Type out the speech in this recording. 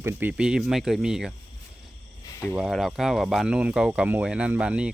เป็นปีๆไม่เคยมีครับ ที่ว่าเราข้าวว่าบ้านนู้นเขาขโมยนั่นบ้านนี้